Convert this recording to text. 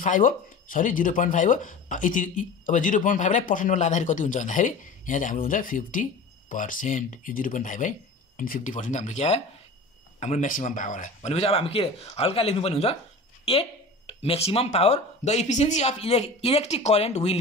5 हो, सरी, 0.5 हो। यति अब 0.5लाई पर्सेन्टमा लाँदाखेरि कति हुन्छ भन्दाखेरि यहाँ चाहिँ हाम्रो हुन्छ 50%। यो 0.5 है, अनि 50% हाम्रो के आयो? हाम्रो म्याक्सिमम् पावर आयो। भनेपछि अब हामी के हल्का लेख्नुपर्ने हुन्छ, at maximum power the efficiency of electric current will.